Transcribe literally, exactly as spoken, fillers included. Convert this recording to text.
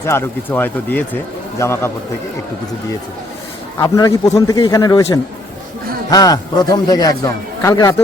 আরও কিছু হয়তো দিয়েছে, জামা কাপড় থেকে একটু কিছু দিয়েছে। আপনারা কি প্রথম থেকেই এখানে রয়েছেন? হ্যাঁ, প্রথম থেকে একদম। কালকে রাতে।